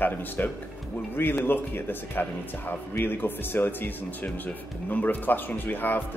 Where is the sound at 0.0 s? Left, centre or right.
Left.